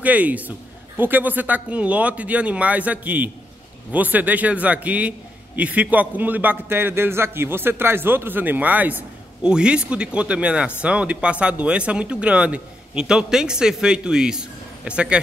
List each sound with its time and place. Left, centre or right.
0.0 s a man's voice: right
9.4 s speech: centre